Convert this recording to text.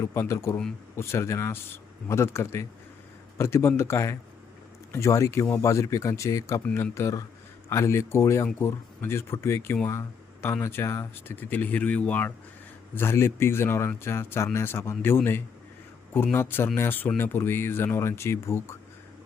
रूपांतर करून उत्सर्जनास मदत करते. प्रतिबंध काय? ज्वारी किंवा बाजरी पिकांचे कापणीनंतर आलेले कोवळे अंकुर म्हणजेच फुटवे किंवा तानाच्या स्थितीतील हिरवी वाढ झालेले पीक जनावरांच्या चारण्यास आपण देऊ नये. कुरणात चरण्यास सोडण्यापूर्वी जनावरांची भूक.